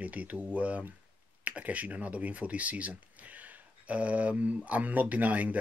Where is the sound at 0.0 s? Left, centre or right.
Right.